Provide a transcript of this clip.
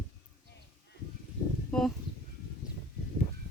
โอ้